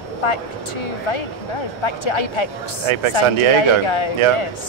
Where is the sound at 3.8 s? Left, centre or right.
Left.